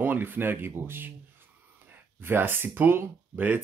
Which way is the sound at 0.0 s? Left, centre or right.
Right.